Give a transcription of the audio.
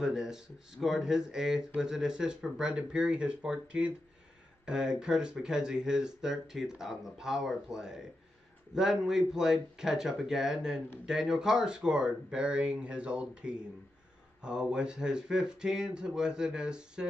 Elvenes scored his 8th with an assist from Brendan Peary, his 14th, and Curtis McKenzie, his 13th on the power play. Then we played catch up again, and Daniel Carr scored, burying his old team. With his 15th, with an assist.